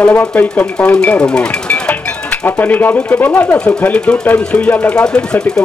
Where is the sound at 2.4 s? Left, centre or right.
Left.